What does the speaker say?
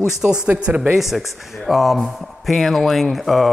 We still stick to the basics. Yeah. Paneling,